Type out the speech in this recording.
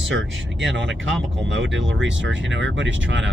Search again on a comical note, did a little research. You know, everybody's trying to